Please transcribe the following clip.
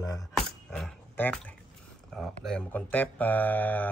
Tép này. Đó, đây là một con tép.